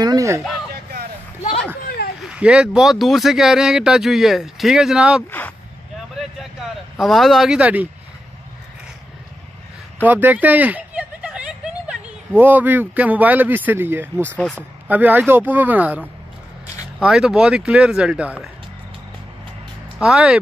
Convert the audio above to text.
नहीं आई। ये बहुत दूर से कह रहे हैं कि टच हुई है। ठीक है जनाब, आवाज़ आ गई ताड़ी। तो आप देखते हैं ये वो अभी के मोबाइल अभी इससे लिए है मुस्तफ़ा से। अभी आज तो ओप्पो पे बना रहा हूँ, आज तो बहुत ही क्लियर रिजल्ट आ रहा है। आए।